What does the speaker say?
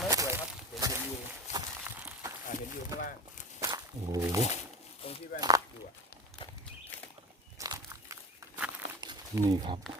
ไม่สวยครับ เห็นวิว เห็นวิวข้างล่าง โอ้โห ตรงที่แว่นอยู่อะ นี่ครับ